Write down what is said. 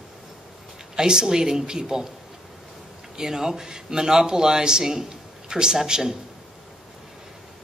Isolating people, you know, monopolizing perception.